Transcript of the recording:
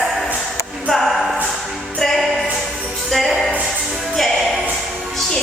Два, три, чотири, п'ять, шість.